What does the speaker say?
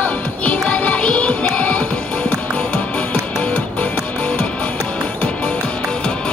言わないで。